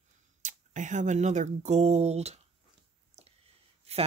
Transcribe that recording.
I have another gold